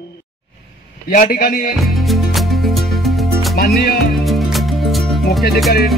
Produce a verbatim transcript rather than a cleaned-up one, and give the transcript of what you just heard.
या ठिकाणी माननीय मुख्याधिकारी.